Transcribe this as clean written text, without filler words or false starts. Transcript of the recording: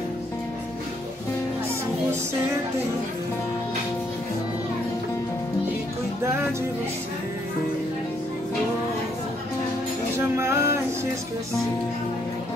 Se você tem Deus e cuidar de você, oh, e jamais te esquecer.